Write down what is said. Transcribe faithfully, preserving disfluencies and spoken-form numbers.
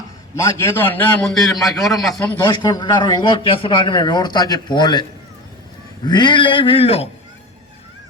మాకేదో అన్యాయం ఉంది, మాకెవరో మా సొమ్ము దోచుకుంటున్నారు, ఇంకోటి చేస్తున్నారు, మేము ఎవరి తాకి పోలే. వీళ్ళే వీళ్ళు.